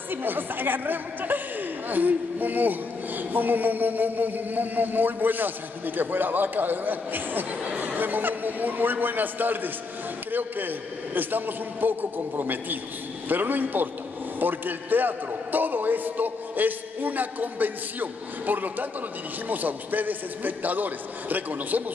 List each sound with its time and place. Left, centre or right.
0.1 s speech: right
11.1 s speech: right